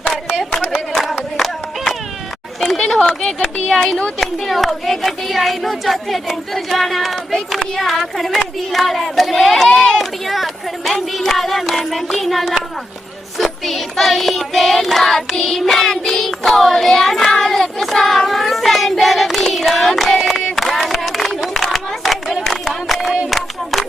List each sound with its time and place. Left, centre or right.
0.9 s clapping: centre
2.6 s a sound: centre
3.1 s speech: centre
4.2 s speech: centre
10.0 s speech: centre
13.4 s child singing: centre
19.7 s a sound: centre